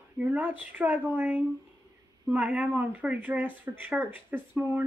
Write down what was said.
You're not struggling. You might have on a pretty dress for church this morning.